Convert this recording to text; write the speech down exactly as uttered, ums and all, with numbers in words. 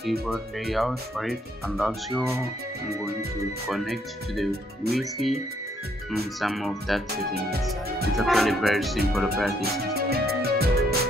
Keyboard layout for it, and also I'm going to connect to the Wi-Fi and some of that settings. It's actually very simple operating system.